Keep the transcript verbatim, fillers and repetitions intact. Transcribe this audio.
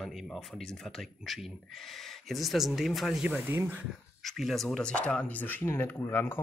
Eben auch von diesen verdreckten Schienen. Jetzt ist das in dem Fall hier bei dem Spieler so, dass ich da an diese Schiene nicht gut rankomme.